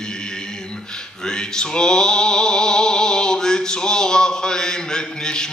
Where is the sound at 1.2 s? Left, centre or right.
Centre.